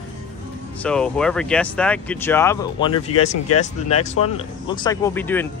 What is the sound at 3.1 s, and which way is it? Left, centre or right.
Speech, left.